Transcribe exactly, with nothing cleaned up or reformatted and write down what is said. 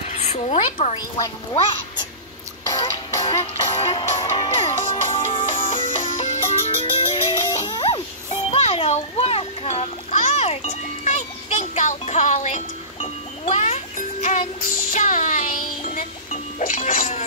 Slippery when wet. What a work of art! I think I'll call it Wax and Shine.